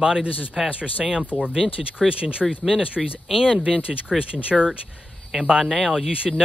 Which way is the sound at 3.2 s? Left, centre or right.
Centre.